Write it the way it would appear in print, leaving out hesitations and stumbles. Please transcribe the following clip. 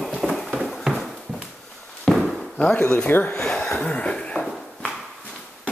I could live here. All right.